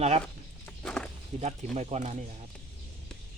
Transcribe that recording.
นะครับ ที่ดัดถิ่มไว้ก่อนหน้านี้นะครับ